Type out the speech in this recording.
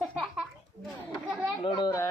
Ludo.